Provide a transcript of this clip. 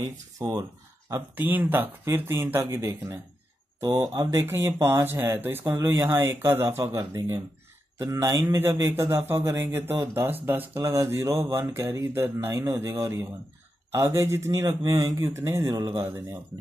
4। अब 3 तक, फिर 3 तक ही देखना है। तो अब देखें ये 5 है तो इसका मतलब यहाँ 1 का इजाफा कर देंगे हम। तो 9 में जब 1 का इजाफा करेंगे तो 10, 10 का लगा 0, 1 कैरी, इधर 9 हो जाएगा और ये 1। आगे जितनी रकमें होंगी उतने 0 लगा देने अपने।